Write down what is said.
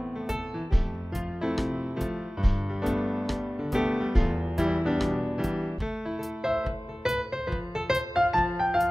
(no speech)